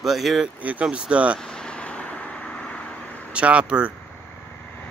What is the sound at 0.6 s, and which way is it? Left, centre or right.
Speech, right.